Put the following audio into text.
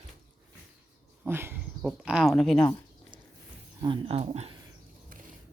โอ้ยอบอ้าวนะพี่น้อง ฮ้อนเอา